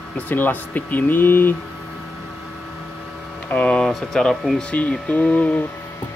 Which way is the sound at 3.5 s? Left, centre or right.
Centre.